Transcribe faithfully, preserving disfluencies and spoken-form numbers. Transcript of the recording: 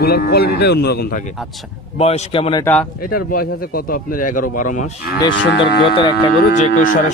কোয়ালিটিটাই অন্যরকম থাকে। আচ্ছা, বয়স কেমন এটা? এটার বয়স আছে কত আপনার এগারো বারো মাস। বেশ সুন্দর গ্রোথের একটা গরু, যে কেউ সরাসরি।